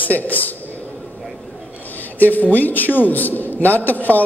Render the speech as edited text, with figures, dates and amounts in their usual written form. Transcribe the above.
6. If we choose not to follow